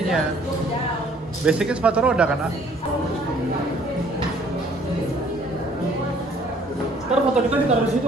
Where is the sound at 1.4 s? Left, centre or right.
Centre.